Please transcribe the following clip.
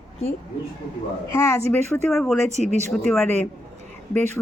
কি? হ্যাঁ, আজ বৃহস্পতিবার বলেছি, বৃহস্পতিবারে।